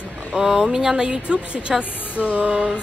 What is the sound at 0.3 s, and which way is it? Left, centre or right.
A woman's voice, right.